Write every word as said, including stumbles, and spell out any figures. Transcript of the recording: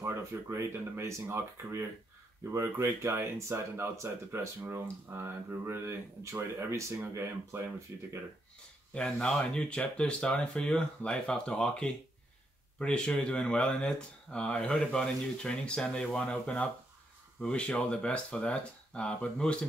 Part of your great and amazing hockey career. You were a great guy inside and outside the dressing room, uh, and we really enjoyed every single game playing with you together. Yeah, and now a new chapter is starting for you, life after hockey. Pretty sure you're doing well in it. Uh, I heard about a new training center you want to open up. We wish you all the best for that. Uh, but most